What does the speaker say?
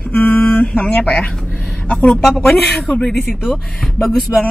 Namanya apa ya? Aku lupa, pokoknya aku beli di situ. Bagus banget.